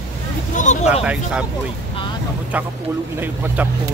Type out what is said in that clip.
Punta tayong Subway. Ako tsaka pulo na yung tsaka.